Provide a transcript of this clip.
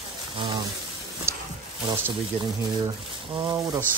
What else did we get in here? Oh, what else?